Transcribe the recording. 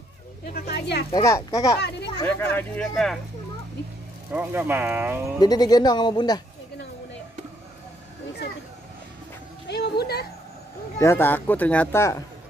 Ya kakak aja. Kakak, kakak. Ayo kak lagi ya kak. Kok nggak mau? Dede digendong sama bunda. Ya gendong sama bunda ya. Ayo sama bunda. Ya takut ternyata.